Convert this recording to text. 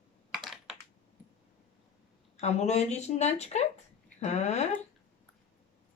Hamuru önce içinden çıkart. Ha.